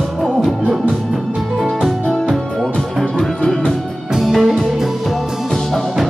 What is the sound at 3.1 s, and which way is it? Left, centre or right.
Music, left.